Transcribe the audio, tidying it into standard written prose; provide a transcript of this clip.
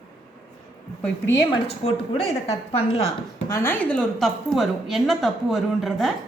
இப்போ இப்படியே மடித்து போட்டு கூட இதை கட் பண்ணலாம். ஆனால் இதில் ஒரு தப்பு வரும். என்ன தப்பு வருன்றதை.